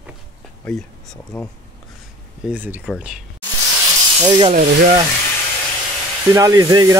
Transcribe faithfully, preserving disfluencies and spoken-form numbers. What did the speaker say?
Olha, solzão. Misericórdia. Aí, galera, já finalizei.